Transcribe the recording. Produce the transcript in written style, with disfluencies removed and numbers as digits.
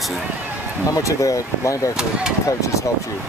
How much of the linebacker coach has helped you?